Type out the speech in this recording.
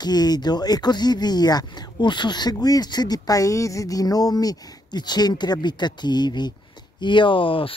Chiedo, e così via, un susseguirsi di paesi, di nomi, di centri abitativi. Io